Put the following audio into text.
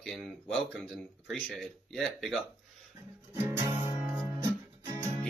Welcomed and appreciated. Yeah, big up.